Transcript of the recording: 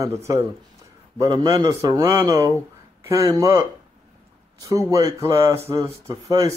Taylor. But Amanda Serrano came up 2 weight classes to face